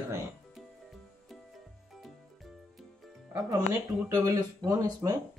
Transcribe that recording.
रहे हैं। अब हमने 2 टेबल स्पून इसमें।